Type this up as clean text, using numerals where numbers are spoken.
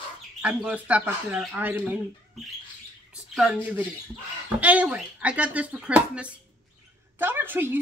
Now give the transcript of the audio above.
I'm going to stop after that item and start a new video. Anyway, I got this for Christmas. Dollar Tree.